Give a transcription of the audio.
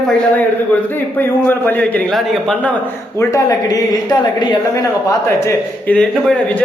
ஃபைலெல்லாம் எடுத்து கொடுத்துட்டு இப்போ இவங்க மேலே பழி வைக்கிறீங்களா? நீங்கள் பண்ண உல்டா லக்கடி இல்டா லக்கடி எல்லாமே நாங்கள் பார்த்தாச்சு. இது என்ன போய் நான் விஜய்.